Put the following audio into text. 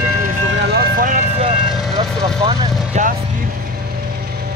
So, wenn er vorne Lokführer vorne Gas gibt.